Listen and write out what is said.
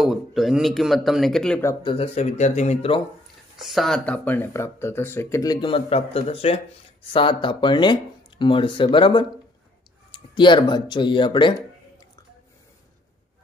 તો એનની કિંમત તમને કેટલી પ્રાપ્ત થશે વિદ્યાર્થી મિત્રો? 7 આપણને પ્રાપ્ત થશે. કેટલી કિંમત પ્રાપ્ત થશે? 7 આપણને મળશે, બરાબર. ત્યારબાદ જોઈએ આપણે.